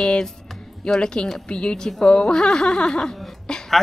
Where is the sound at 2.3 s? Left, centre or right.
Left.